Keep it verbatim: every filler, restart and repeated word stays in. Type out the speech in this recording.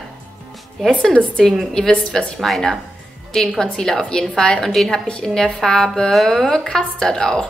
Wie heißt denn das Ding? Ihr wisst, was ich meine. Den Concealer auf jeden Fall. Und den habe ich in der Farbe Custard auch.